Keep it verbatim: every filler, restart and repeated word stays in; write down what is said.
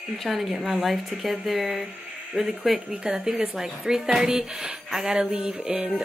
I'm trying to get my life together really quick because I think it's like three thirty. I gotta leave in